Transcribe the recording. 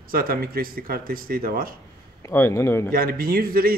Zaten microSD kart desteği de var. Aynen öyle. Yani 1100 lirayı.